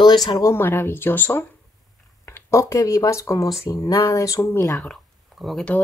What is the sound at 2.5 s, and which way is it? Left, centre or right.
Speech, left.